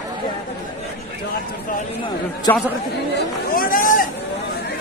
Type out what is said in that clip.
चार चक्कर कितने?